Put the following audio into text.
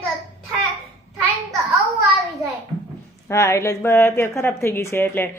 તો આવું આવી જાય. હા, એટલે જ અત્યારે ખરાબ થઈ ગઈ છે એટલે.